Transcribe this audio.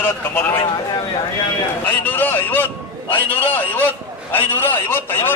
90 ರೂಪಾಯಿ. 550, 550, 550, 50.